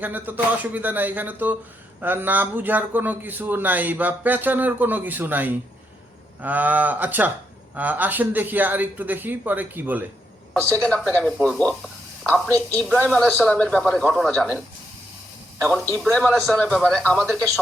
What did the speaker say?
এখানে তো তো অসুবিধা নাই, এখানে তো না বুঝার কোনো কিছু নাই বা পেঁচানোর কোনো কিছু নাই। আচ্ছা, আসেন দেখি আর একটু দেখি পরে কি বলে। সেকেন্ড আপনাকে আমি বলবো, আপনি ইব্রাহিম আলাইহিস সালামের ব্যাপারে ঘটনা জানেন। এখন ইব্রাহিম আলাইহিস সালামের ব্যাপারে আমাদেরকে।